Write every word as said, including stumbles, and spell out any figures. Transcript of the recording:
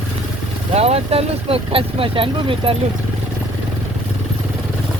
गावात चालूच, पण खास स्मशानभूमी चालूच.